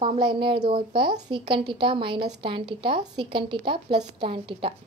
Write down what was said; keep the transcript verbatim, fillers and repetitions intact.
Formula என்ன எழுதுவோம் இப்போ? Secant theta minus tan theta, secant theta plus tan theta.